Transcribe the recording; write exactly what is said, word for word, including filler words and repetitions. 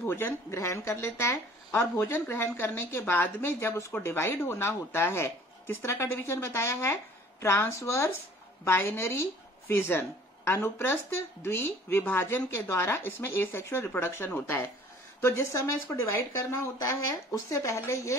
भोजन ग्रहण कर लेता है और भोजन ग्रहण करने के बाद में जब उसको डिवाइड होना होता है, किस तरह का डिवीजन बताया है? Transverse binary fission, अनुप्रस्थ द्विविभाजन के द्वारा इसमें एसेक्सुअल रिप्रोडक्शन होता है। तो जिस समय इसको डिवाइड करना होता है उससे पहले ये।